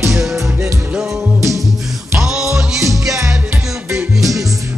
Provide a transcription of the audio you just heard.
Tired and lonely. All you gotta do is.